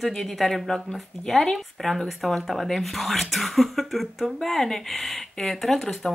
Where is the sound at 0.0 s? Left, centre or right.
Centre.